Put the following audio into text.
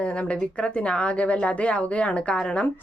നമ്മുടെ വിക്രത്തിന് ആകെ വല്ലാതെ ആവുകയാണ്. കാരണം